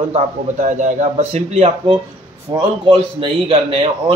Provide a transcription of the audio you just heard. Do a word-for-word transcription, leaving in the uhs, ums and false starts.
आपको बताया जाएगा। बस सिंपली आपको फ़ोन कॉल्स नहीं करने हैं।